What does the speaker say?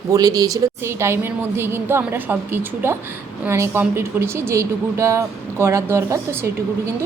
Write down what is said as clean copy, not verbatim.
বলে দিয়েছিল। সেই টাইমের মধ্যেই কিন্তু আমরা সব কিছুটা মানে কমপ্লিট করেছি, যেইটুকুটা করার দরকার তো সেইটুকুটা কিন্তু।